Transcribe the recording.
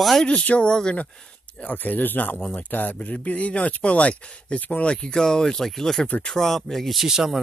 Why does Joe Rogan? Okay, there's not one like that, but it'd be, you know, it's more like you go, it's like you're looking for Trump, like you see someone.